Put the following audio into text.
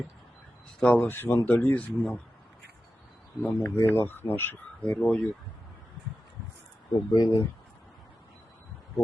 Сталося вандалізм на могилах наших героїв. Побили.